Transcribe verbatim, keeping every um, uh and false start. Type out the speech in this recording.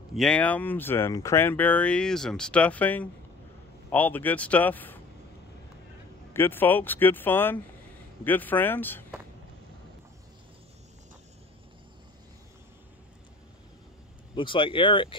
Yams and cranberries and stuffing, all the good stuff. Good folks, good fun, good friends. Looks like Eric.